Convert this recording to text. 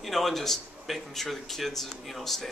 And just making sure the kids, stay